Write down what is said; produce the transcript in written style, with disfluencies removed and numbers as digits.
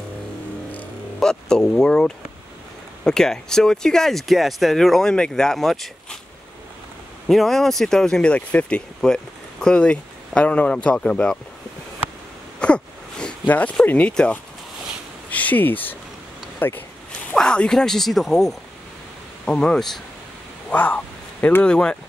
What the world? Okay, so if you guys guessed that it would only make that much, I honestly thought it was going to be like 50, but clearly I don't know what I'm talking about. Huh. Now that's pretty neat though. Jeez. Like, wow, you can actually see the hole. Almost. Wow. It literally went.